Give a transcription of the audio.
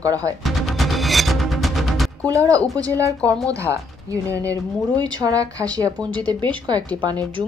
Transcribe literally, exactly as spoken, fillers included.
করা হয়। কুলাউড়া উপজেলার কর্মধা ইউনিয়নের মুরইছড়া খাসিয়াপুঞ্জিতে বেশ কয়েকটি পানের জুম।